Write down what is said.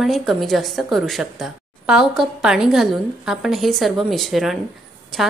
कमी जास्त करू शकता. पाव कप पाणी घालून आपण हे सर्व मिश्रण छान.